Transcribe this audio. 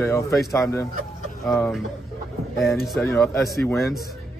FaceTimed him, and he said, you know, if SC wins,